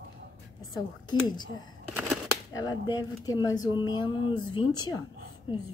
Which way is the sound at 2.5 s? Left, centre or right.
Centre.